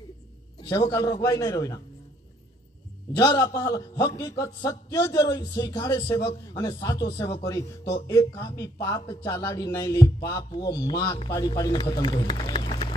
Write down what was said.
सेवकाल रोगवाई नहीं रोईना। जर आपहाल हकीकत सत्य जर स्वीकारे सेवक અને સાચો સેવક કરી તો એકા બી પાપ ચાલાડી નહીં લી, પાપ વો માગ પાડી પાડીને ખતમ કરી.